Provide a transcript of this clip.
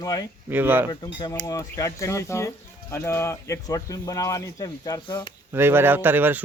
વાળી. એ આપણે ટૂંક સમયમાં સ્ટાર્ટ કરીએ છીએ અને એક શોર્ટ ફિલ્મ બનાવવાની છે, વિચાર છે. રવિવારે, આવતા રવિવારે.